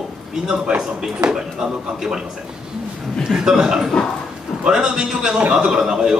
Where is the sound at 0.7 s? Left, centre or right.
Right.